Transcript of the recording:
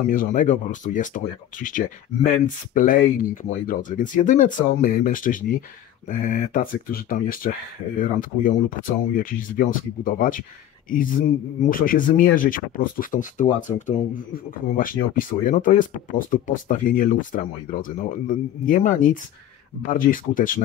Zamierzonego, po prostu jest to jak oczywiście mansplaining, moi drodzy. Więc jedyne co my, mężczyźni, tacy, którzy tam jeszcze randkują lub chcą jakieś związki budować i muszą się zmierzyć po prostu z tą sytuacją, którą właśnie opisuję, no to jest po prostu postawienie lustra, moi drodzy. No, nie ma nic bardziej skutecznego.